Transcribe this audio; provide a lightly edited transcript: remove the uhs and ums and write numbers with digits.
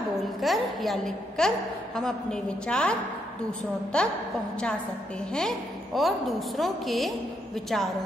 बोलकर या लिखकर हम अपने विचार दूसरों तक पहुंचा सकते हैं और दूसरों के विचारों।